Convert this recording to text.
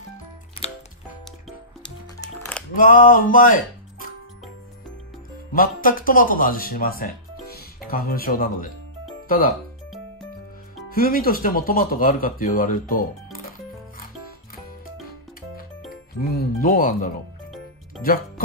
あー、うまい。全くトマトの味しません。花粉症なので。ただ、風味としてもトマトがあるかって言われると、どうなんだろう。若